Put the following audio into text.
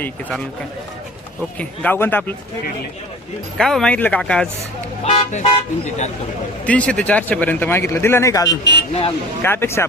ठीक आहे, चालेल काय. ओके, गाव कोणतं आपलं? काय भाव मागितलं काका आज? 300-400 रुपये. 300 ते 400 पर्यंत मागितलं. दिलं नाही का अजून? नाही अजून. काय अपेक्षा?